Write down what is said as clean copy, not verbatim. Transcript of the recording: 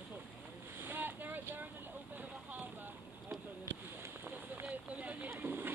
Yeah, they're in a little bit of a harbour. Yeah, there was only.